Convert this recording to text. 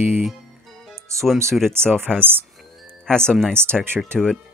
The swimsuit itself has some nice texture to it.